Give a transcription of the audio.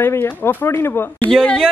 Drive ചെയ്യാം, of റോഡിന് പോവാ.